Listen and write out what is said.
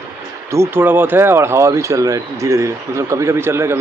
धूप थोड़ा बहुत है और हवा भी चल रहा है धीरे धीरे, मतलब कभी कभी चल रहा है, कभी।